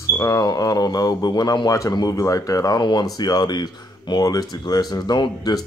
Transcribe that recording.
I don't know, but when I'm watching a movie like that, I don't want to see all these moralistic lessons. Don't just